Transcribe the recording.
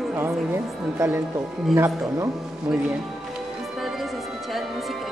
Ah, muy bien, un talento innato, ¿no? Muy bien. Mis padres escuchaban música.